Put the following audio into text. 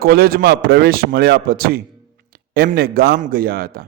કોલેજમાં પ્રવેશ મળ્યા પછી એમને ગામ ગયા હતા.